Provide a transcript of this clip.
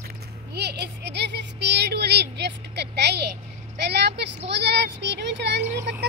ये इस इधर से स्पीड वाली ड्रिफ्ट करता है ये। पहले आपको बहुत ज़्यादा स्पीड में चलाने पड़ता।